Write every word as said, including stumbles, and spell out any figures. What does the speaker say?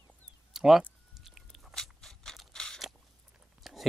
Ouais.